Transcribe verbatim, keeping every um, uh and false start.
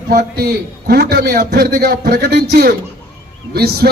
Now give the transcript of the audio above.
Party కూటమి అభ్యర్థిగా ప్రకటించి విశ్వ.